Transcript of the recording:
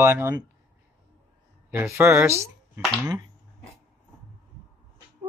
On. You're first.